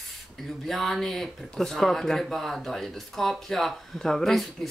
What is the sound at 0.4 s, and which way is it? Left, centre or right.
Speech, centre.